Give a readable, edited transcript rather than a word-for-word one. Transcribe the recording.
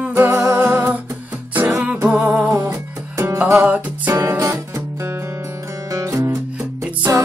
The temple architect. It's